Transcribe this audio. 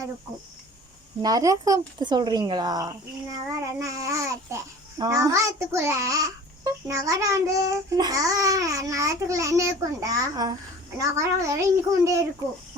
இருக்கும். நரகத்தை சொல்றீங்களா? நகரத்தை நகரத்துக்குள்ள நகரம் வந்து நகரத்துக்குள்ள என்ன இருக்கும்டா? நகரம் இறங்கி கொண்டே இருக்கும்.